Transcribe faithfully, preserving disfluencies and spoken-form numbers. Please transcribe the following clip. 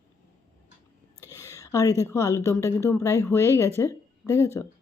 আর এই দেখো আলুর দমটা কিন্তু প্রায় হয়েই গেছে, দেখেছো?